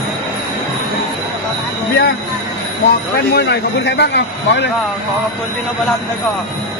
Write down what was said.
เบียร์ บอกแฟนมวยหน่อยขอบคุณใครบ้างเอาบอกเลย ก็ขอขอบคุณพี่นพรัตน์แล้วก็